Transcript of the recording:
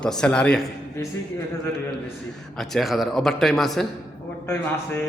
Salary আছে? Basic 1000 Real basic. আচ্ছা, 1000। Over time আছে? ওভার টাইম আছে।